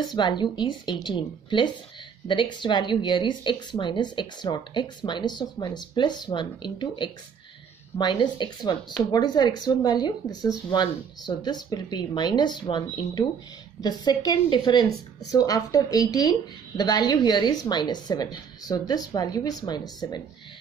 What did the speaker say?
This value is 18 plus the next value here is x minus x naught, x minus of minus plus 1 into x minus x1. So what is our x1 value? This is 1. So this will be minus 1 into the second difference. So after 18, the value here is minus 7. So this value is minus 7.